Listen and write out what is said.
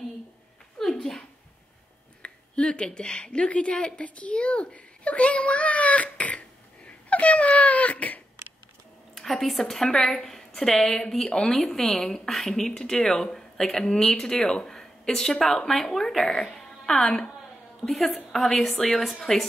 Good job. Look at that. Look at that. That's you. You can walk. You can walk. Happy September. Today, the only thing I need to do, is ship out my order. Because obviously it was placed